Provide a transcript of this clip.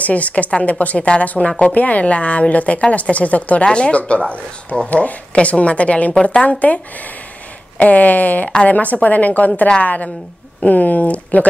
Que están depositadas una copia en la biblioteca, las tesis doctorales. Tesis doctorales. Que es un material importante. Además se pueden encontrar lo que